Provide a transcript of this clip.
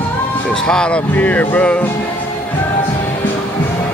It's hot up here, bro.